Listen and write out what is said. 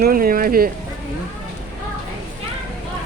นู้นมีไหมพี่?